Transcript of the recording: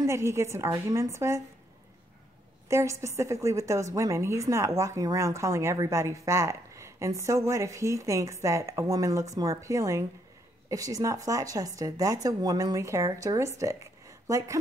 That he gets in arguments with, they're specifically with those women. He's not walking around calling everybody fat. And so what if he thinks that a woman looks more appealing if she's not flat-chested? That's a womanly characteristic. Like, come